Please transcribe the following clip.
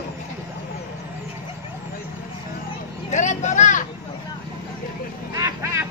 Geret, Bara.